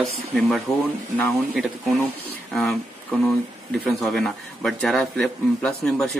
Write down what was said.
Member হন না হন, এটাতে কোনো ডিফারেন্স হবে না। বাট যারা প্লাস মেম্বারশিপ।